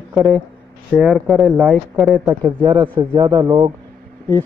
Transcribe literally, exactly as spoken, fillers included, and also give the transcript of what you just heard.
करें, शेयर करें, लाइक करें, ताकि ज़्यादा से ज़्यादा लोग इस।